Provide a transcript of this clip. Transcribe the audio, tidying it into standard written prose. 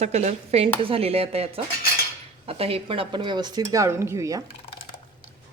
Colour faint झालेला आहे आता याचा. आता हे पण आपण व्यवस्थित गाळून घेऊया.